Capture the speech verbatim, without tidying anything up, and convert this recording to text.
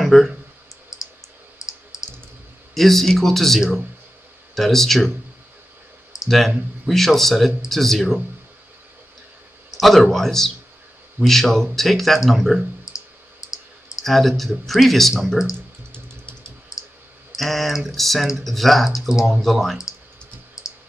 Number is equal to zero, that is true. Then we shall set it to zero. Otherwise, we shall take that number, add it to the previous number, and send that along the line.